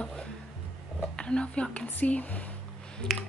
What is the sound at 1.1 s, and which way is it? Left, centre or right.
Speech, left.